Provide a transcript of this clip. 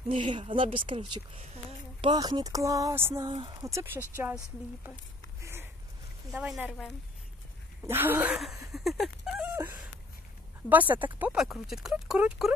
Не, она без колючек. Пахнет классно. Оце б щас чай с липы. Давай нарвем. Бася так попой крутит. Круть, круть, круть.